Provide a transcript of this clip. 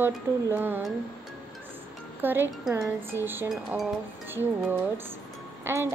Got to learn correct pronunciation of few words and